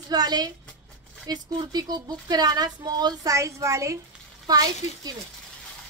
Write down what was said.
वाले इस कुर्ती को बुक कराना, स्मॉल साइज वाले 550 में।